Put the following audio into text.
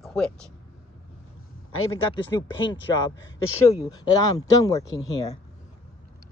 Quit. I even got this new paint job to show you that I'm done working here.